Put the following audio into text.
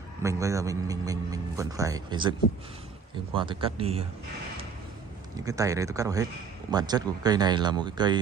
Mình bây giờ mình vẫn phải dựng. Hôm qua tôi cắt đi những cái tay ở đây, tôi cắt vào hết. Bản chất của cây này là một cái cây.